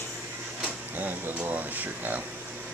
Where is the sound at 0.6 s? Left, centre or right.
Right.